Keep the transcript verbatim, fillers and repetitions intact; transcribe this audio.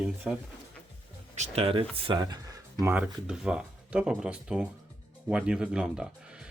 pięćset cztery C Mark dwa. To po prostu ładnie wygląda.